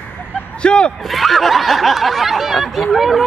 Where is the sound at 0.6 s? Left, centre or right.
Left.